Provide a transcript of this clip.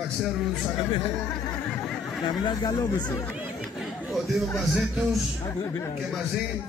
Να ξέρουν ότι τους αγαπώ. Να μιλάς καλόμισο. Ότι είμαι μαζί τους και μαζί.